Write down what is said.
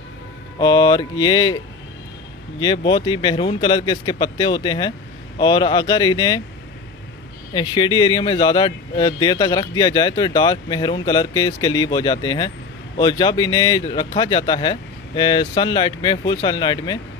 और ये बहुत ही मेहरून कलर के इसके पत्ते होते हैं और अगर इन्हें शेडी एरिया में ज़्यादा देर तक रख दिया जाए तो dark maroon colour के इसके लीव हो जाते हैं। और जब इन्हें रखा जाता है सनलाइट में, फुल सनलाइट में,